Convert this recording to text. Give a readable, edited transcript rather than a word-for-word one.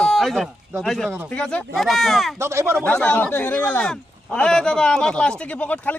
এই যে, দাও, 200 টাকা দাও। ঠিক আছে। দাদা, দাদা, এবারে বলে দাও। দাদা, আমি তো হেরে গেলাম। আরে দাদা, আমার প্লাস্টিকের পকেট খালি।